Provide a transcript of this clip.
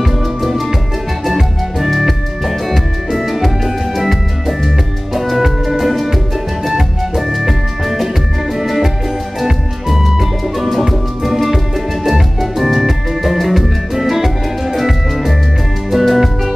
(no speech)